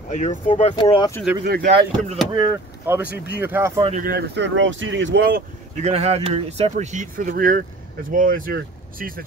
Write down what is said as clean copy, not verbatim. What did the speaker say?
Your 4x4 options, everything like that. You come to the rear, obviously being a Pathfinder, you're gonna have your third row seating as well. You're gonna have your separate heat for the rear, as well as your seats that